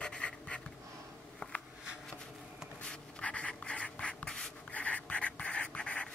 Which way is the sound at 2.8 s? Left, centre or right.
Centre.